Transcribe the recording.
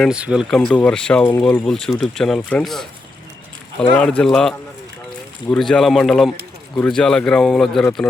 Friends, welcome to Varsha Ongole bulls YouTube channel. Friends, Palnadu జిల్లా గురిజాల మండలం గురిజాల గ్రామంలో జరుగుతున్న.